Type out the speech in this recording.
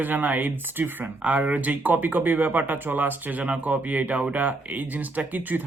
যে না, it's different. আর যেই কপি কপি ব্যাপারটা চলে আসছে যে না কপি এটা ওটা, এই জিনিসটা কিচ্ছুই।